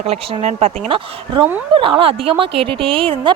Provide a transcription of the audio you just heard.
Collection என்னென்னு பார்த்தீங்கன்னா, ரொம்ப நாளாக அதிகமாக கேட்டுகிட்டே இருந்த.